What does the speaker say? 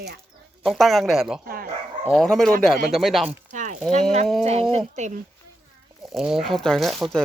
ต้องตั้งกลางแดดเหรอ ใช่ อ๋อ ถ้าไม่โดนแดดมันจะไม่ดำ ใช่ อ๋อ ต้องรับแสงเต็ม อ๋อ เข้าใจแล้วเข้าใจ